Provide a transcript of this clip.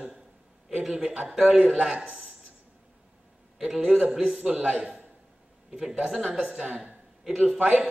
It will be utterly relaxed. It will live the blissful life. If it doesn't understand, it will fight.